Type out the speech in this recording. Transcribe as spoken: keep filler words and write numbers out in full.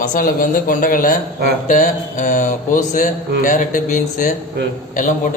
மசாலாவுக்கு வந்து கொண்டக்கடலை, முட்டை, அஹ், கோஸு, கேரட்டு, பீன்ஸு எல்லாம் போட்டு.